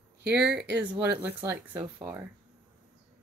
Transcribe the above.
Here is what it looks like so far.